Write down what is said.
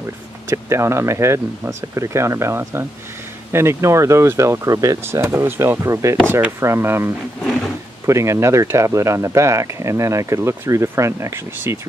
It would tip down on my head unless I put a counterbalance on. And ignore those Velcro bits. Those Velcro bits are from putting another tablet on the back, and then I could look through the front and actually see through.